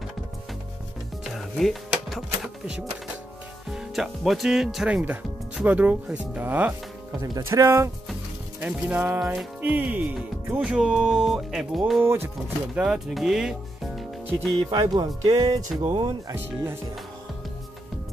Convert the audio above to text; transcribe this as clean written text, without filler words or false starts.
자, 여기 턱 탁 빼시고 탁. 자, 멋진 차량입니다. 추가하도록 하겠습니다. 감사합니다. 차량 MP9E 교쇼 에보 제품 출고합니다. 저녁이 GT5와 함께 즐거운 RC 하세요.